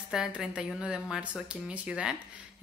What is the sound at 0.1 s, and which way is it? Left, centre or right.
A woman's voice, centre.